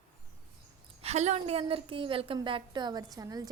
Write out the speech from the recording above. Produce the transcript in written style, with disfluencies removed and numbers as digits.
Hello అండి అందరికీ, welcome back to our channel.